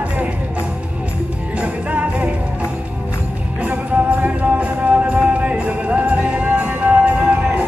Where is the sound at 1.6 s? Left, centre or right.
Right.